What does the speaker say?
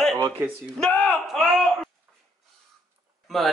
I will kiss you. No! Oh!